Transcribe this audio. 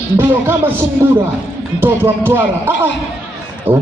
Mbio kama sungura, mtoto wa Mtwara.